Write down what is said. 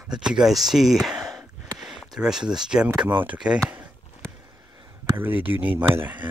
Let you guys see the rest of this gem come out, okay? I really do need my other hand.